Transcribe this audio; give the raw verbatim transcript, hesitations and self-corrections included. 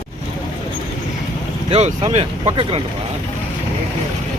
యో సమయ పక్కకు రండి.